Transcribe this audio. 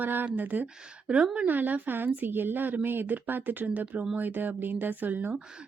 இருந்தது. ரொம்ப நாளாக ஃபேன்ஸ் எல்லாருமே எதிர்பார்த்துட்டு இருந்த ப்ரோமோ இது அப்படின்னு தான் சொல்லணும்.